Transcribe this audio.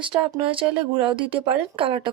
আপনারা চাইলে গুঁড়াও দিতে পারেন, কালারটা।